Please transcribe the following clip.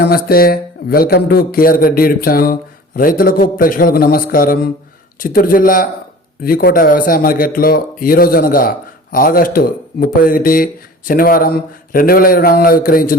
నమస్తే, welcome to KR Reddy YouTube channel. రైతులకు ప్రేక్షకులకు నమస్కారం. చిత్తూరు జిల్లా వికోట వ్యవసాయ మార్కెట్లో ఈరోజు అనగా ఆగస్టు 31 శనివారం 2024లో విక్రయించిన.